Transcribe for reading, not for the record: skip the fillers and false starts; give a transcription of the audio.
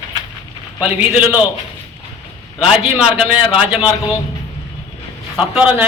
పలు వీధులలో రాజీ మార్గమే రాజమార్గము, సత్వర.